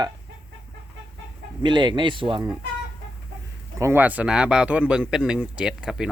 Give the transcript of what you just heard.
มีเลขในส่วง ของวาสนาบ่าวโทนเบิงเป็น17ครับพี่น้อง